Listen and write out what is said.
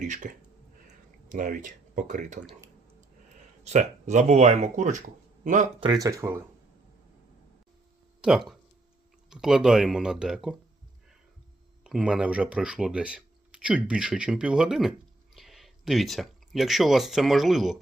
Трішки навіть покрита ним. Все, забуваємо курочку на 30 хвилин. Так, викладаємо на деко. У мене вже пройшло десь чуть більше, ніж півгодини. Дивіться, якщо у вас це можливо,